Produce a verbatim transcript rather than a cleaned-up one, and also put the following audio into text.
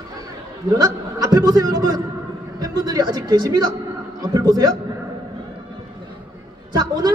일어나! 앞에 보세요, 여러분. 팬분들이 아직 계십니다. 앞을 보세요. 자, 오늘.